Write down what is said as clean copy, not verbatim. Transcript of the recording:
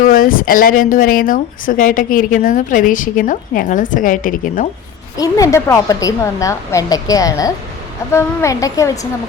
Viewers, എല്ലാവരും എന്ത് പറയുന്നു? സുഖമായിട്ടൊക്കെ ഇരിക്കുന്നെന്ന് പ്രതീക്ഷിക്കുന്നു. ഞങ്ങളും സുഖമായിട്ടിരിക്കുന്നു. ഇന്ന് എന്റെ പ്രോപ്പർട്ടി എന്ന് പറഞ്ഞാൽ വെണ്ടയ്ക്കയാണ്. അപ്പം വെണ്ടയ്ക്ക വെച്ച് നമുക്ക്